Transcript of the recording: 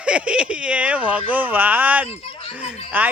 এ ভগবান।